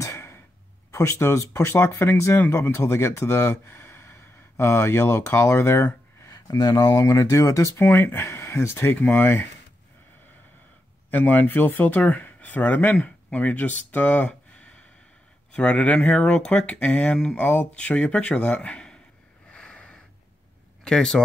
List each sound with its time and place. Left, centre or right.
0.0 s cough: left
0.9 s speech: left
6.2 s speech: left
7.8 s speech: left
8.9 s speech: left
11.1 s speech: left
19.5 s snort: centre
20.8 s speech: centre